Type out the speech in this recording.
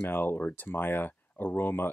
Smell or Tamaya aroma.